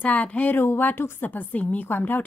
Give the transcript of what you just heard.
ชาติให้รู้ว่าทุกสรรพสิ่งมีความเท่า